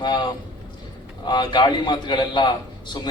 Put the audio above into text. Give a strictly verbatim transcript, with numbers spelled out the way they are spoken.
ಆ, ಗಾಳಿ ಮಾತುಗಳೆಲ್ಲ ಸುಮ್ಮನೆ.